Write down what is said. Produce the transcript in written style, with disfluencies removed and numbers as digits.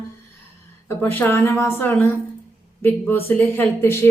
അപ്പോൾ ഷാനവാസാണ് ബിഗ് ബോസിൽ health issue.